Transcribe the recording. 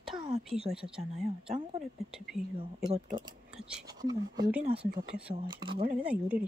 스타 피규어 있었잖아요. 짱구레 배틀 피규어 이것도 같이 한번 유리 났으면 좋겠어가지고 원래 맨날 유리를.